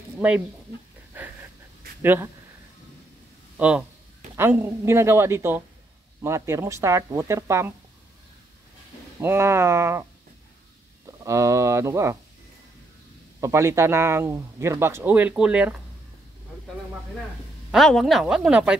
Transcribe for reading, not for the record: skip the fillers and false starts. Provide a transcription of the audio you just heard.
May, di ba? Oh, ang ginagawa dito, mga thermostat, water pump, mga ano ba? Papalitan ng gearbox oil cooler. Palitan ng makina. Ah, wag na, wag mo na palitan.